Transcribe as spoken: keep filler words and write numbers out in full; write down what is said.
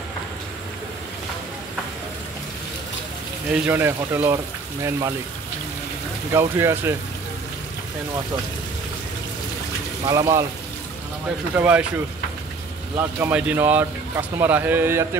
এইজনে হোটেলৰ মেইন মালিক, গাঁও ধুই আছে হেণ্ড ৱাছত। মালামাল টেক্স উঠাব আহিছোঁ। লাখ কামাই দিনত কাষ্টমাৰ আহে ইয়াতে।